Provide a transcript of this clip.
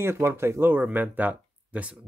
It one plate lower meant that this